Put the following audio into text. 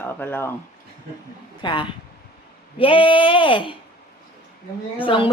อประลอง ค่ะ เย้ ยังมี ส่ง